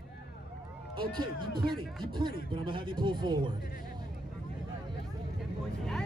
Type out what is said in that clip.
Okay, you pretty, but I'm gonna have you pull forward.